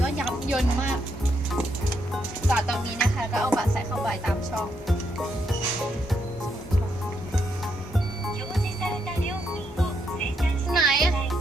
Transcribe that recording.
ก็ยับเยินมาก จอดตรงนี้นะคะ ก็เอาบัตรใส่เข้าไปตามช่อง ไหนอะ